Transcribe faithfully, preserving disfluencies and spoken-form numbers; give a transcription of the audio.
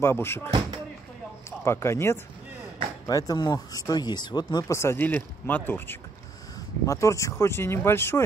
Бабушек пока нет, поэтому что есть. Вот мы посадили моторчик. Моторчик хоть и небольшой,